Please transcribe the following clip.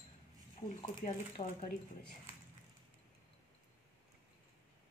ফুলকপি আলুর তরকারি করেছে।